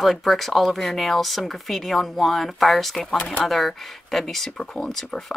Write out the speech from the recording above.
Like bricks all over your nails, some graffiti on one, fire escape on the other. That'd be super cool and super fun.